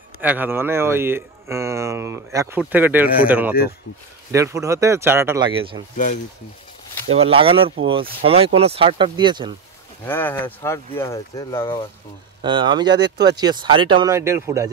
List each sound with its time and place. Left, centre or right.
0.2 s speech: centre
7.1 s speech: centre
10.0 s speech: centre
12.4 s speech: centre